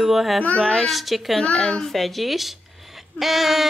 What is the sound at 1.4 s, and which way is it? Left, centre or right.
Speech, left.